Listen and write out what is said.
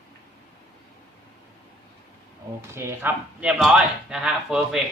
โอเคครับ เรียบร้อยนะฮะ perfect.